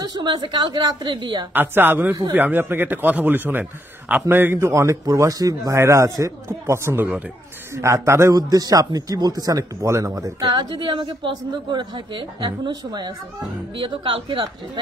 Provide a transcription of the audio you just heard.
সময় আছে, কালকে রাত্রে বিয়া। আচ্ছা আগুনের ফুপি, আমি আপনাকে একটা কথা বলি শোনেন, আপনাকে কিন্তু অনেক প্রবাসী ভাইরা আছে খুব পছন্দ করে, আর তাদের উদ্দেশ্যে আপনি কি বলতে চান একটু বলেন আমাদেরকে। তারা যদি আমাকে পছন্দ করে থাকে এখনো সময় আছে, বিয়ে তো কালকে রাত্রে, তাই।